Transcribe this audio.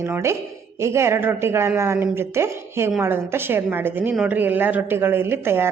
ನೋಡಿ, ಈಗ ಎರಡು ರೊಟ್ಟಿಗಳನ್ನು ನಾನು ನಿಮ್ಮ ಜೊತೆ ಹೇಗೆ ಮಾಡೋದಂತ ಶೇರ್ ಮಾಡಿದ್ದೀನಿ. ನೋಡಿರಿ, ಎಲ್ಲ ರೊಟ್ಟಿಗಳು ಇಲ್ಲಿ ತಯಾರು.